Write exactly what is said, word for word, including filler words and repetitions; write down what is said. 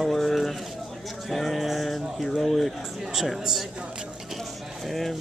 And Heroic Chance. And